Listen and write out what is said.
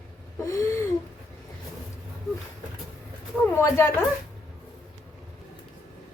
ও মজা না?